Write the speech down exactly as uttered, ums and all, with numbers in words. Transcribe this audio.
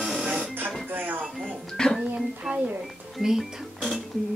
मैं थक गया हूँ। I am tired. मैं थक गई हूँ।